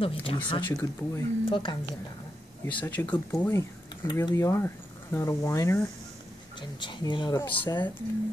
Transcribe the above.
You're such a good boy. 多干净啊！ You're such a good boy. You really are. Not a whiner. 真沉。 You're not upset.